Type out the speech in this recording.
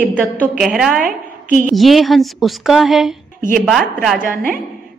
देवदत्त तो कह रहा है कि ये हंस उसका है। ये बात राजा ने